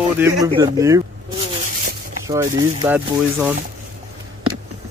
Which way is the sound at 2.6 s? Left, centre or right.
Centre.